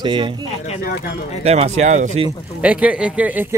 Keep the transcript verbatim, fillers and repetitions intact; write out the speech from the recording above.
Sí. Demasiado, sí. Es que, es que, es que.